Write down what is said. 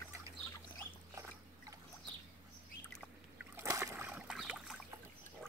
(no speech)